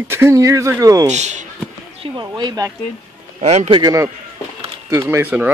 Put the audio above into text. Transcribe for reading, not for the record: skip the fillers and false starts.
10 years ago. She went way back, dude. I'm picking up this Mason.